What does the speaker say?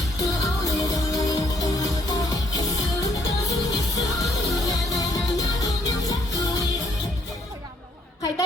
ใครเต้